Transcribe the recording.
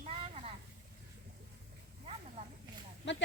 มาหั่นน่ะ ยามนั่นล่ะมันสินั่น มันจ